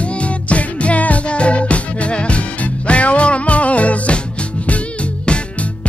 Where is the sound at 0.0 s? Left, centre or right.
Left.